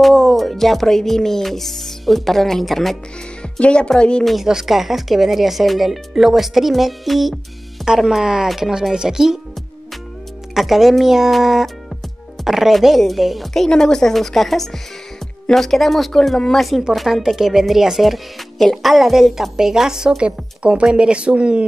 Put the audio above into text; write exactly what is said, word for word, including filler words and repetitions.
Ya prohibí mis... Uy, perdón, el internet. Yo ya prohibí mis dos cajas, que vendría a ser el del Lobo Streamer y arma que nos me dice aquí, Academia Rebelde. Ok, no me gustan esas dos cajas. Nos quedamos con lo más importante, que vendría a ser el ala delta Pegaso, que como pueden ver es un